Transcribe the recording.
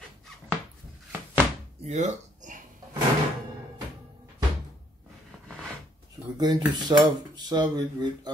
Yeah. So we're going to serve it with.